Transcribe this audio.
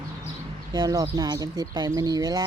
เดี๋ยวรอบหน้าจั่งสิไป มื้อนี้เวลา